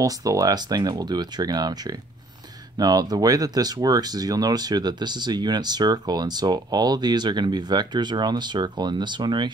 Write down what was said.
Almost the last thing that we'll do with trigonometry. Now, the way that this works is you'll notice here that this is a unit circle, and so all of these are going to be vectors around the circle, and this one right